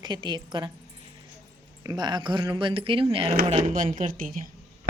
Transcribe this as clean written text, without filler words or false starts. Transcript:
ખેતી એક કરા. આ ઘરનું બંધ કર્યું ને આ રહોડાનું બંધ કરતી જા.